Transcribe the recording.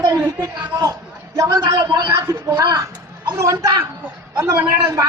எவன் தாங்க மிளகா போலாம். அவனு வந்துட்டான். வந்த மண்ணாட.